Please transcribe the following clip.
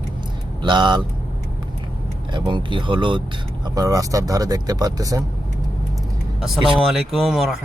লাল এবং কি হলুদ আপনারা রাস্তার ধারে দেখতে পারতেছেন। আসসালামু আলাইকুম।